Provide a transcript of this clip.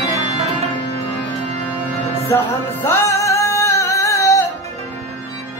زهم.